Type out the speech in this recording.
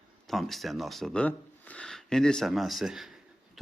Tam istəyəndən asılıdır. İndi isə mən sizi